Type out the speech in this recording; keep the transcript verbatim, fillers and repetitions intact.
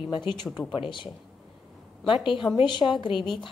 છૂટું પડે છે. માટે હંમેશા ગ્રેવી.